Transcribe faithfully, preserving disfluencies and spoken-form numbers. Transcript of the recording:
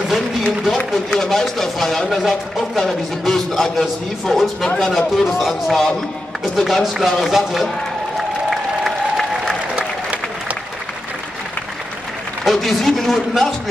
Wenn die in Dortmund ihre Meister feiern, dann sagt auch keiner, diese bösen aggressiv, vor uns braucht keiner Todesangst haben. Das ist eine ganz klare Sache. Und die sieben Minuten Nachspiel.